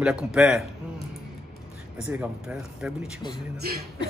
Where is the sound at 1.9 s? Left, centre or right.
Centre.